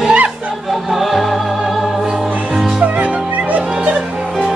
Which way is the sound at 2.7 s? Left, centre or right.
Right.